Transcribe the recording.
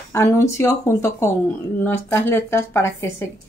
anuncio junto con nuestras letras para que se